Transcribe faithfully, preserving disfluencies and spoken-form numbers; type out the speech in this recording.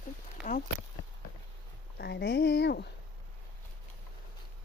เอา ตายแล้ว